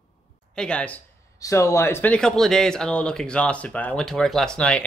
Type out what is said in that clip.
Hey guys, so it's been a couple of days. I know I look exhausted, but I went to work last night.